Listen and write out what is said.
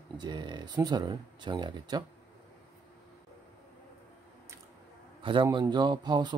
이제 순서를 정해야겠죠. 가장 먼저 파워.